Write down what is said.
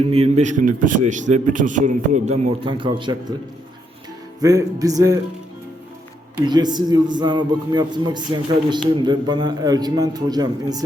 20-25 günlük bir süreçte bütün sorun problem ortadan kalkacaktır. Ve bize ücretsiz yıldızname bakımı yaptırmak isteyen kardeşlerim de bana Ercüment Hocam.